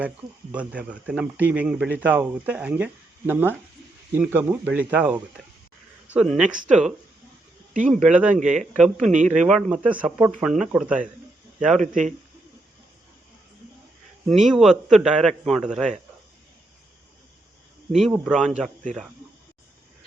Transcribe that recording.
Back ಬಂದೇ ಬರುತ್ತೆ. ನಮ್ಮ ಟೀಮ್ ಹೆಂಗೆ ಬೆಳೀತಾ ಹೋಗುತ್ತೆ, ಹಂಗೆ ನಮ್ಮ ಇನ್ಕಮು ಬೆಳೀತಾ ಹೋಗುತ್ತೆ. So next, team ಬೆಳೆದಂಗೆ company reward ಮತ್ತು ಸಪೋರ್ಟ್ ಫಂಡನ್ನ ಕೊಡ್ತಾಯಿದೆ. ಯಾವ ರೀತಿ? ನೀವು 10 ಡೈರೆಕ್ಟ್ ಮಾಡಿದ್ರೆ ನೀವು ಬ್ರಾಂಜ್ ಆಗ್ತೀರಾ.